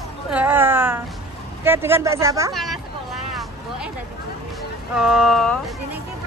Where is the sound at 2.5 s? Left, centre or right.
Centre.